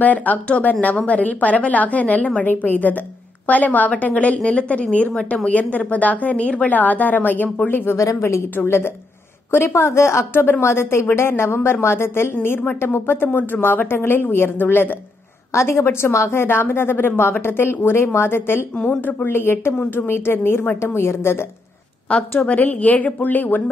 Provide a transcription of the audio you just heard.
October, நவம்பரில் பரவலாக நல்ல மழை பெய்தது. பல மாவட்டங்களில் நிலத்தடி நீர்மட்டம் உயர்ந்திருப்பதாக நீர்வள ஆதார மையம் புள்ளி விவரம் வெளியிட்டுள்ளது. குறிப்பாக அக்டோபர் மாதத்தை விட நவம்பர் மாதத்தில் நீர்மட்டம் 33 மாவட்டங்களில் உயர்ந்துள்ளது. அதிகபட்சமாக ராமநாதபுரம் மாவட்டத்தில் ஒரே மாதத்தில் 3.83 மீட்டர் நீர்மட்டம் உயர்ந்தது. அக்டோபரில் 7.